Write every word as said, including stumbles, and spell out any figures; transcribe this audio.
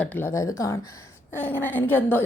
അതായത് കാണ ഇങ്ങനെ എനിക്കെന്തോ.